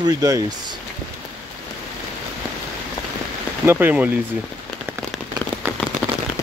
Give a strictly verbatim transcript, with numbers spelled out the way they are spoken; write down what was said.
Three days. Na pojdimo, Lizi.